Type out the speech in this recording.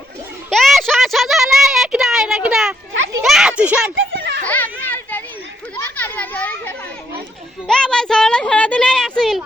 এ সর সর হলে এক না এটা কিনা এ তুই সর। এ ভাই, সারাদিন আসিন।